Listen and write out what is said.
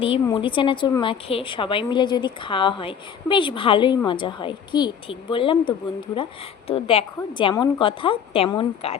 মুড়ি চানাচুর মাখিয়ে সবাই মিলে যদি খাওয়া হয়, বেশ ভালোই মজা হয়। কি ঠিক বললাম তো বন্ধুরা? তো দেখো, যেমন কথা তেমন কাজ।